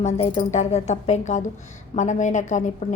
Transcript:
మంది అయితే ఉంటారు కదా, తప్పేం కాదు. మనమైనా కానీ ఇప్పుడు.